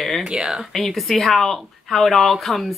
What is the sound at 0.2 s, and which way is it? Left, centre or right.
Speech, right.